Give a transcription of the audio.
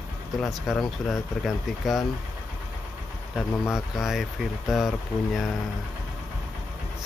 Itulah sekarang sudah tergantikan dan memakai filter punya.